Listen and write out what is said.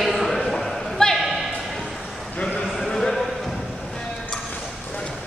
Play.